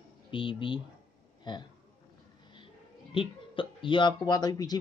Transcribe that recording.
PB है, ठीक। तो ये आपको बात अभी पीछे।